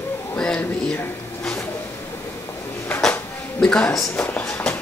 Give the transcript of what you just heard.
While we here. Because